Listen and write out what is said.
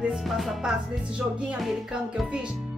Desse passo a passo, desse joguinho americano que eu fiz?